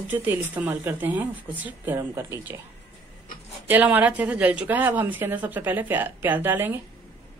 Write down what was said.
जो तेल इस्तेमाल करते हैं उसको सिर्फ गर्म कर लीजिए। तेल हमारा अच्छे से जल चुका है। अब हम इसके अंदर सबसे पहले प्याज डालेंगे।